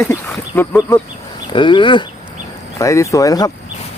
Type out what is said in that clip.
หลุดหลุดหลุดเออ ใส่ดีสวยนะครับ